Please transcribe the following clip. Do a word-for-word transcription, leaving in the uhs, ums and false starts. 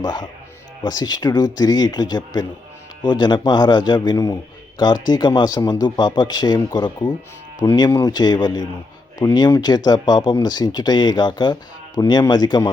వశిష్ఠుడు తిరిగి ఇట్లు చెప్పెను: ఓ జనక మహారాజా, వినుము. కార్తీక మాసమందు పాపక్షయం కొరకు పుణ్యమును చేయవలెను. పుణ్యము చేత పాపం నశించుటయేగాక పుణ్యం అధికమగును.